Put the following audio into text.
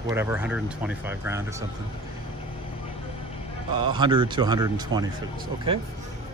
Whatever, 125 grand or something. 100 to 120 for this, okay?